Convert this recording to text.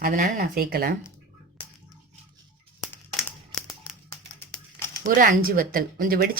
அதனால் நான் சேர்க்கலை. ஒரு 5 வத்தல் கொஞ்சம் வெடிச்சு.